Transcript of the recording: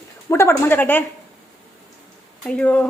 முட்டை போட்டு மூஞ்ச கட்டு. ஐயோ.